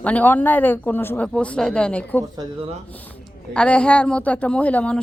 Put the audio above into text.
মানে অন্যায়ের কোনো সময় প্রশ্রয় দেয় নাই খুব। প্রশ্রয় দিত না। আরে হ্যাঁ, মতো একটা মহিলা মানুষ।